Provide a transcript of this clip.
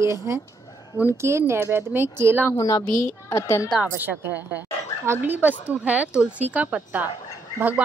है, उनके नैवेद्य में केला होना भी अत्यंत आवश्यक है। अगली वस्तु है तुलसी का पत्ता। भगवान।